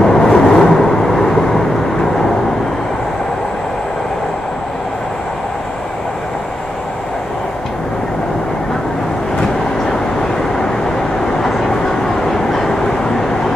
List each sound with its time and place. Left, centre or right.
0.0 s vehicle: centre
11.4 s train: centre